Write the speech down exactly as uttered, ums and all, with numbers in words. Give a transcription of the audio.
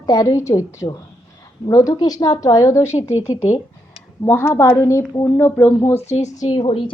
তেরোই চৈত্র মধুকৃষ্ণা ত্রয়োদশী তিথিতে মহাবারুণী পূর্ণ ব্রহ্ম শ্রী শ্রী হরি।